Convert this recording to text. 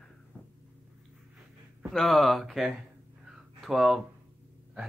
Oh, okay. 12.